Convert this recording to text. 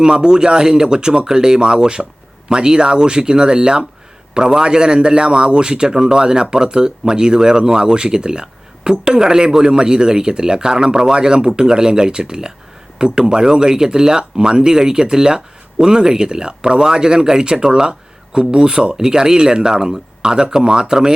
അബൂജാഹിലിന്റെ കൊച്ചുമക്കളുടെയും ആഘോഷം. മജീദ് ആഘോഷിക്കുന്നതെല്ലാം പ്രവാചകൻ എന്തെല്ലാം ആഘോഷിച്ചിട്ടുണ്ടോ അതിനപ്പുറത്ത് മജീദ് വേറൊന്നും ആഘോഷിക്കത്തില്ല. പുട്ടും കടലയും പോലും മജീദ് കഴിക്കത്തില്ല. കാരണം പ്രവാചകൻ പുട്ടും കടലയും കഴിച്ചിട്ടില്ല. പുട്ടും പഴവും കഴിക്കത്തില്ല, മന്തി കഴിക്കത്തില്ല, ഒന്നും കഴിക്കത്തില്ല. പ്രവാചകൻ കഴിച്ചിട്ടുള്ള കുബൂസോ എനിക്കറിയില്ല എന്താണെന്ന്, അതൊക്കെ മാത്രമേ.